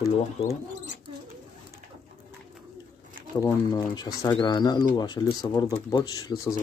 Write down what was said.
لوحده اهو. طبعا مش هستعجل على نقله عشان لسه برضك بطش لسه صغير.